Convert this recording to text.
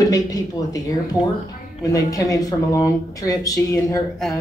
Would meet people at the airport when they'd come in from a long trip. She and her